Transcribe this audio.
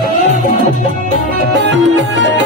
(no speech)